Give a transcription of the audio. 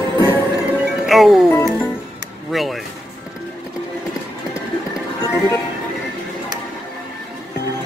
Oh, really?